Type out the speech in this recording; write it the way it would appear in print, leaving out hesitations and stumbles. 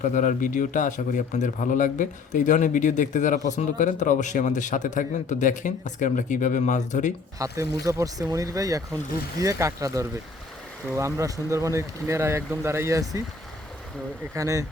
ধরার ভিডিওটা আশা করি আপনাদের ভালো লাগবে। তো এই ধরনের ভিডিও দেখতে যারা পছন্দ করেন তারা অবশ্যই আমাদের সাথে থাকবেন। তো দেখেন আজকে আমরা কিভাবে মাছ ধরি। হাতে মোজা পড়ছে মনির ভাই, এখন ডুব দিয়ে কাঁকড়া ধরবে। তো আমরা সুন্দরবনের কিনারায় একদম দাঁড়াইয়ে আছি। তো এখানে।